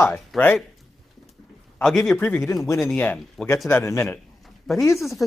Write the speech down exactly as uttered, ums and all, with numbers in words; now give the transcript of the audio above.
Right? I'll give you a preview. He didn't win in the end. We'll get to that in a minute. But he is a